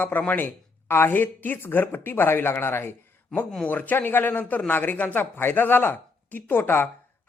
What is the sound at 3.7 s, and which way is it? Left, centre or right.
A man's voice, left.